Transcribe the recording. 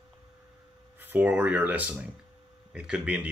for your listening. It could be in the